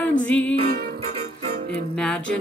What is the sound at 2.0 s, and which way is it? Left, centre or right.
Music, centre.